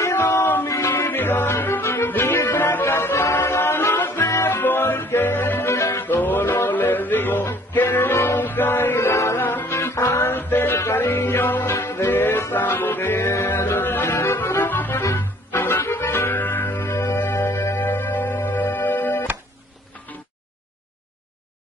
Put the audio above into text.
Mi vida y fracasada, no sé por qué. Solo les digo que nunca hay nada ante el cariño de esa mujer.